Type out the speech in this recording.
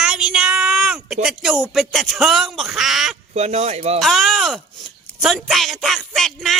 พี่น้อง เป็นตาจูบเป็นตาเชิงบ่คะ ผัวน้อยบ่ เออ สนใจก็ทักแชทมา